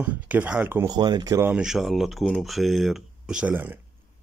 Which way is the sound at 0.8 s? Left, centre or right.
Right.